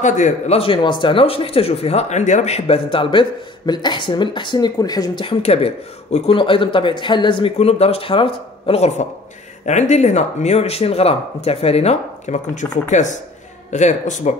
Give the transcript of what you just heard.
مقادير la génoise تاعنا واش نحتاجو فيها؟ عندي ربع حبات نتاع البيض، من الأحسن يكون الحجم تاعهم كبير، ويكونوا أيضا بطبيعة الحال لازم يكونوا بدرجة حرارة الغرفة. عندي لهنا 120 غرام نتاع فرينه كما راكم تشوفوا، كاس غير اصبع.